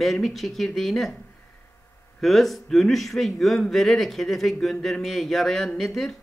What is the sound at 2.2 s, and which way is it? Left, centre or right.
A man's voice, centre.